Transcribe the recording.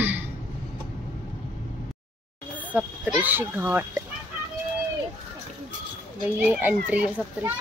सप्तऋषि घाट, भाई ये एंट्री है सप्तऋषि।